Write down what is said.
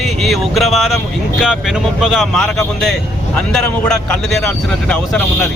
ఈ ఉగ్రవాదం ఇంకా పెనుముప్పుగా మారకముందే అందరము కూడా కళ్ళు తెరాల్సినటువంటి అవసరం ఉన్నది.